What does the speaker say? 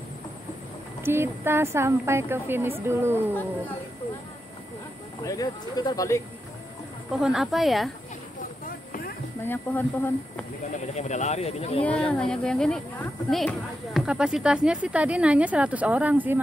Kita sampai ke finish dulu. Ayo dia situ ntar balik. Pohon apa ya? Banyak pohon-pohon. Ini karena banyak yang pada lari jadinya. Iya, banyak goyang gini. Nih, kapasitasnya sih tadi nanya 100 orang sih.